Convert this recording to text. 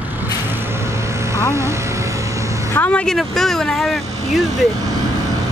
I don't know. How am I gonna feel it when I haven't used it?